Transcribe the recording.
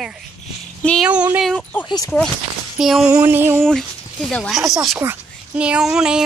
No, no. Oh, hey, squirrel. No, no. Did the what? I saw a squirrel. No, no.